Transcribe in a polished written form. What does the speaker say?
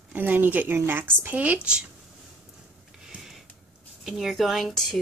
And then you get your next page, and you're going to